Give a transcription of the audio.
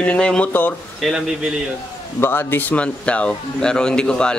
Na yung motor. Kailan bibili yun? Baka this month daw. Pero hindi ko pa alam.